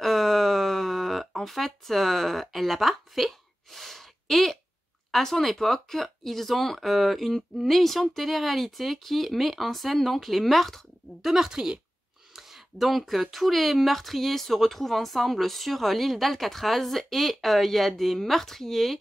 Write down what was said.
En fait, elle l'a pas fait. Et à son époque, ils ont une émission de télé-réalité qui met en scène donc les meurtres de meurtriers. Donc tous les meurtriers se retrouvent ensemble sur l'île d'Alcatraz et il y a des meurtriers.